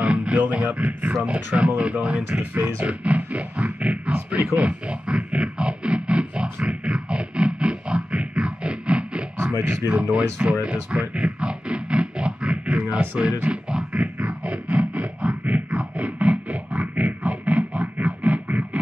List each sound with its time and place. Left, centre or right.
0.0 s music: right
0.7 s speech: right
4.6 s music: right
9.4 s speech: right
10.1 s music: right
13.2 s speech: right
13.5 s music: right
13.9 s music: right